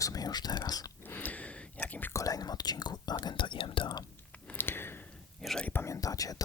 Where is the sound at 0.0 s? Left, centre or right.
Left.